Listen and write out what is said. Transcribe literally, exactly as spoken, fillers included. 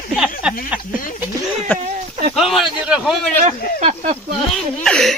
ખો મારો દીકરો, ખો મારો.